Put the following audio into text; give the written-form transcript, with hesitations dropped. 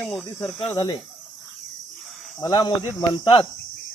मोदी सरकार झाले, मला मोदी म्हणतात.